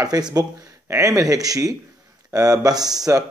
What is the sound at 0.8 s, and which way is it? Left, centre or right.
Speech, right.